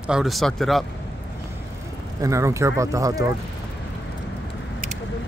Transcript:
I would have sucked it up. And I don't care about the hot dog.